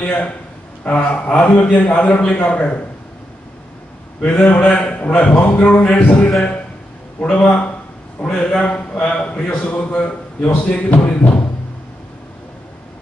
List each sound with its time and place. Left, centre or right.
0.0 s a man's voice: left
4.2 s a man's voice: left
10.4 s speech: left